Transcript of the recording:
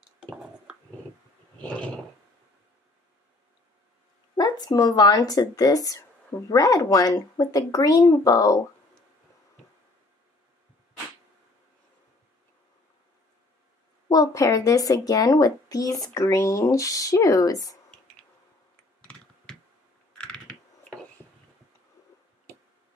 Let's move on to this red one with the green bow. We'll pair this again with these green shoes.